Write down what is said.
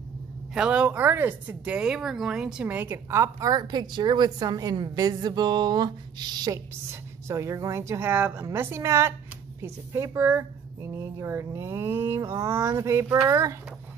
Hello artists, today we're going to make an op art picture with some invisible shapes. So you're going to have a messy mat, piece of paper. We need your name on the paper.